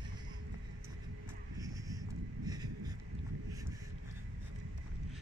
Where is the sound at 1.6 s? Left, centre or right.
Centre.